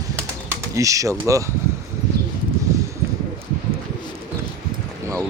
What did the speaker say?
İnşallah.